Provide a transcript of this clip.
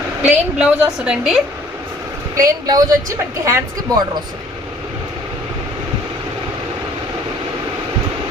Plain blouse వస్తుందండి. Plain blouse వచ్చి మనకి హ్యాండ్స్కి బార్డర్ వస్తుంది.